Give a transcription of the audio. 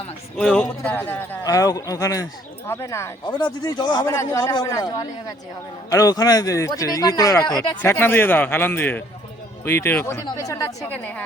ওই ওখানে। হবে না। হবে না দিদি, জলে হবে না, কোনো ভাবে হবে না। জল হয়ে গেছে, হবে না। আরে ওখানে ই করে রাখো, ঠেকনা দিয়ে দাও, হেলান দিয়ে ওই ইটের ওখানে। পেছনটা ছেঁকে নে, হ্যাঁ।